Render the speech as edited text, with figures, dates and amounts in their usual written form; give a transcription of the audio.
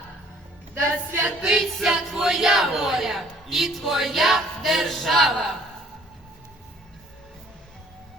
Да святиться твоя воля і твоя держава.